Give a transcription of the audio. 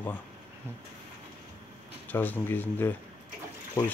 Жаздың кезінде.